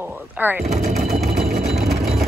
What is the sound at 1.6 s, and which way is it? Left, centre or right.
Vehicle, centre.